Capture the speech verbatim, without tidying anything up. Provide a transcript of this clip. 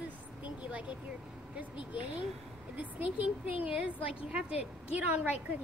Stinky, like if you're just beginning, the sneaking thing is like you have to get on right quick.